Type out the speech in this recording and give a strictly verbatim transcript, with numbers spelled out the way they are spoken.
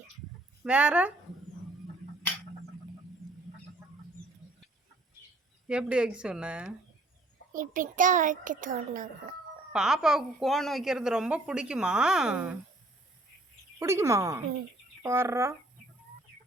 வேற எப்படி வைக்க சொன்ன? இப்படித்தான் வைக்க சொன்னாங்க. பாப்பாவுக்கு கோன் வைக்கிறது ரொம்ப பிடிக்குமா? பிடிக்குமா? போடுறா.